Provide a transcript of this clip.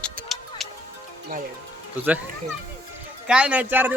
तुझं? काय नाही, 4.